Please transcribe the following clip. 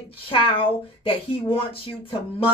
Child that he wants you to